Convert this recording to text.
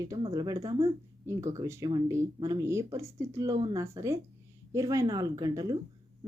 చేయటం మొదలు పెడదామా? ఇంకొక విషయం అండి, మనం ఏ పరిస్థితుల్లో ఉన్నా సరే 24 గంటలు.